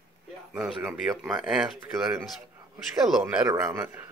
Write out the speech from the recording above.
Those are going to be up my ass because I didn't... Well, she got a little net around it.